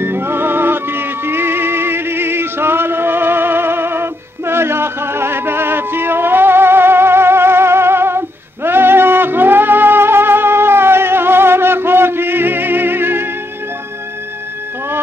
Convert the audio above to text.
תיתי לי שלום, מאחי בציון, מאחי הרחוקים.